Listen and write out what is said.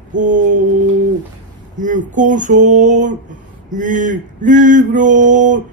Oh, mis cosas, mis libros.